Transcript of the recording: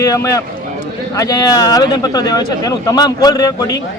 અમે આજે અહીંયા આવેદનપત્ર દેવા છે, તેનું તમામ કોલ રેકોર્ડિંગ.